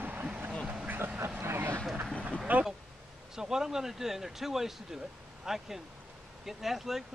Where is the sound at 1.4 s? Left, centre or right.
Right.